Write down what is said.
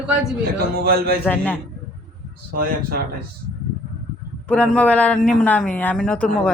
কয় জিবি? একটা মোবাইল পাইছি। জানি না। 6/128। পুরান মোবাইল আর নিম না, আমি নতুন মোবাইল।